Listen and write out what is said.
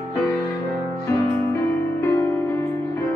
(no speech)